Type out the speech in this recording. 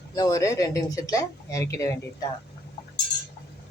இன்னும் ஒரு 2 நிமிஷத்தில் இறக்கிட வேண்டியது தான்.